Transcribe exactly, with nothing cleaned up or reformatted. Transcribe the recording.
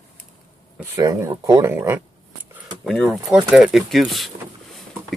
Let's see, I'm recording, right? When you report that, it gives, it